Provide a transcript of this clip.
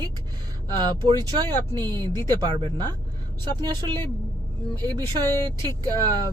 পরিচয় আপনি দিতে পারবেন না। সো আপনি আসলে এই বিষয়ে ঠিক।